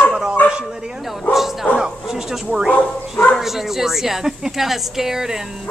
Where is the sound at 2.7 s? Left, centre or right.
Left.